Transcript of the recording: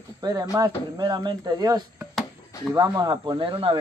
Recupere más, primeramente Dios. Y vamos a poner una